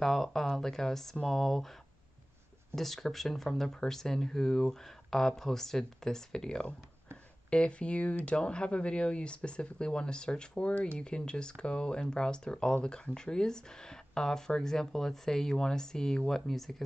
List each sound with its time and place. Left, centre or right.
0.0 s speech: centre
2.7 s speech: centre